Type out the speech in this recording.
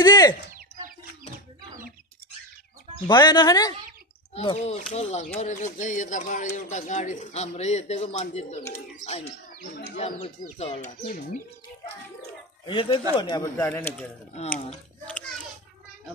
दिदी भयो नखाने? अब सल्लाह गरेर चाहिँ यताबाट एउटा गाडी हाम्रै यतैको मान्छे छैन, पुग्छ होला। यतै त हो नि, अब जाने नै। अँ।